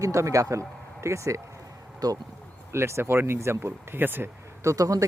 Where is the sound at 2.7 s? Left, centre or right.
Right.